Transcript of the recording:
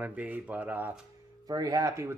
to be, but very happy with